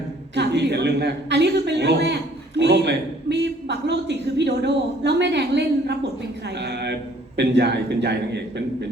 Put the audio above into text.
ค่ะพี่ ที่เป็นเรื่องแรก อันนี้คือเป็นเรื่องแรก ของโลกเลย มีบักโลกจิกคือพี่โดโด แล้วแม่แดงเล่นรับบทเป็นใครคะ เป็นยายนางเอกเป็น